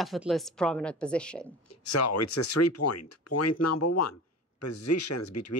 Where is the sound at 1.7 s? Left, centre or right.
Left.